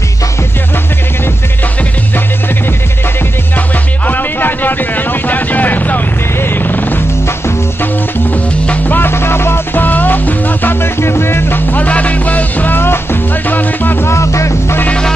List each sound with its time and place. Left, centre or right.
3.5 s music: left
7.2 s music: left
8.3 s music: left
9.1 s music: left
14.1 s music: left
14.9 s music: centre